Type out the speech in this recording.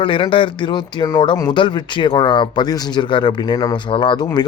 2021ஓட முதல் வெற்றியை பதிவு செஞ்சிருக்காரு அப்படின்னு நம்ம சொல்லலாம். அதுவும் மிக